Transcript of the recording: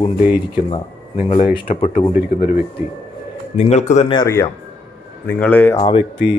കൊണ്ടേയിരിക്കുന്ന, നിങ്ങളെ ഇഷ്ടപ്പെട്ടുകൊണ്ടിരിക്കുന്ന ഒരു വ്യക്തി, നിങ്ങൾക്ക് തന്നെ അറിയാം നിങ്ങളെ ആ വ്യക്തി.